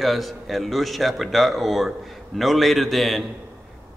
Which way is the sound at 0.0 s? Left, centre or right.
Centre.